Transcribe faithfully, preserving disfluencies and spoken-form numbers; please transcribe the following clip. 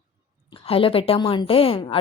హైలో పెట్టాము అంటే.